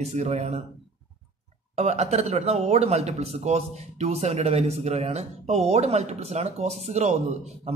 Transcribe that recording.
സീറോയാണ്. അപ്പോൾ അത്തരത്തിൽ വരുന്ന odd multiples cos 270യുടെ value സീറോയാണ്. അപ്പോൾ ഓഡ് മൾട്ടിപ്പിൾസിലാണ് കോസ് സീറോ ആവുന്നത്.